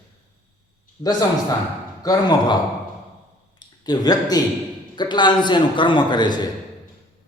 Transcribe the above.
દસમ સ્થાન કર્મભાવ, કે વ્યક્તિ કેટલા અંશે એનું કર્મ કરે છે.